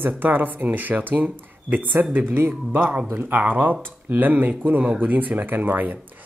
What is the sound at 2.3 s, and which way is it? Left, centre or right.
Speech, right.